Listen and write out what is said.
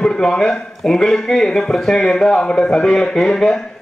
வாங்க. உங்களுக்கு எதுவும் பிரச்சனைகள் இருந்தால் அவங்ககிட்ட சதைகளை கேளுங்க.